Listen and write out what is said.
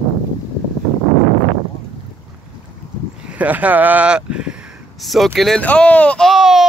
Soaking in. Oh, oh!